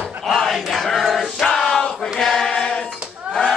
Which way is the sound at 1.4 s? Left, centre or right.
Centre.